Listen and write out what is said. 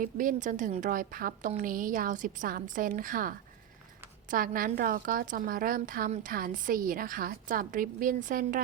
ริบบิ้นจนถึงรอยพับตรงนี้ยาว 13 เซนค่ะ จากนั้นเราก็จะมาเริ่มทำฐาน 4 นะคะ จับริบบิ้นเส้นแรก